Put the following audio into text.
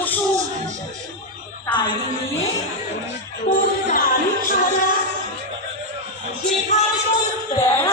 কুসুম, তাই নিয়ে তোর ডালি সাজা, যেখানে তোর।